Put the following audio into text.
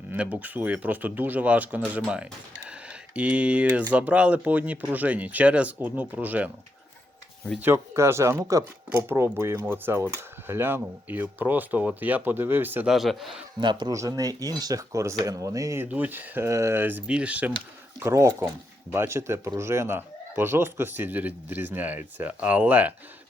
Не буксує, просто дуже важко нажимається. І забрали по одній пружині через одну пружину. Вітьок каже: "А ну-ка попробуємо оце от", глянув. І просто от я подивився навіть на пружини інших корзин, вони йдуть з більшим кроком. Бачите, пружина по жорсткості відрізняється, але